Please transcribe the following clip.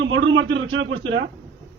Murder ಮಾಡ್ತೀರಾ, ರಕ್ಷಣೆ ಕೊಡ್ತೀರಾ?